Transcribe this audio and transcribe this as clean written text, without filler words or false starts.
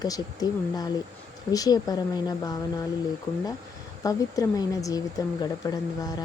శక్తి ఉండాలి. విషయపరమైన భావనలు లేకుండా పవిత్రమైన జీవితం గడపడం ద్వారా.